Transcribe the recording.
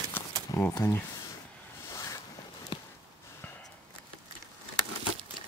Вот они.